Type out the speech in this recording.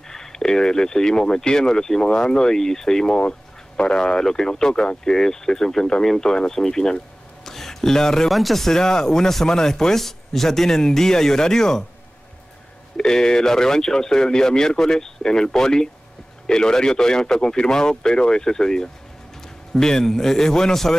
Le seguimos metiendo, le seguimos dando y seguimos para lo que nos toca, que es ese enfrentamiento en la semifinal. ¿La revancha será una semana después? ¿Ya tienen día y horario? La revancha va a ser el día miércoles en el Poli. El horario todavía no está confirmado, pero es ese día. Bien, es bueno saber.